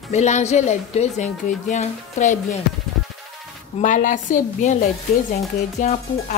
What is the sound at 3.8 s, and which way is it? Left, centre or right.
Speech, left.